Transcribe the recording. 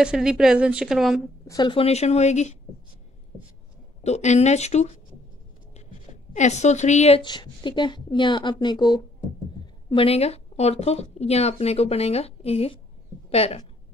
Acid की presence च करवा सल्फोनेशन होएगी, तो NH2 SO3H, ठीक है, या अपने को बनेगा ऑर्थो या अपने को बनेगा ये पैरा।